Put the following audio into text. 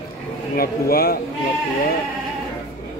Unlock 2, unlock 2.